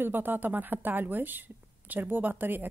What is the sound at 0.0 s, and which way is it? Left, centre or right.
A woman's voice, right.